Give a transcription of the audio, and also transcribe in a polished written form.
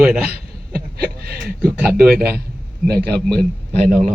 ด้วยนะ ก็ขัดด้วยนะครับเหมือนภายนอก